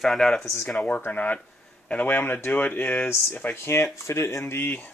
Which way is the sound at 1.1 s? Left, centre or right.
Left.